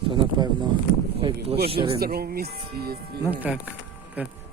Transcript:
То напевно, хай площа В кожному ринок. старому місці є свій Ну так.